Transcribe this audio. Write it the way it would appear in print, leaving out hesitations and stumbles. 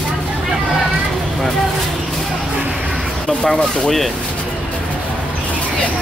បាទនំប៉័ងថាស្រួយឯង។